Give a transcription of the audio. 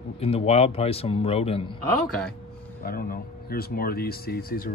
In the wild, probably some rodent. Oh, okay. I don't know. Here's more of these seeds. These are